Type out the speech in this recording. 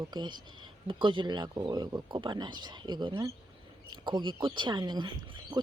이렇게 묶어주려고 이거 꼽아놨어. 이거는 거기 꽃이 아는.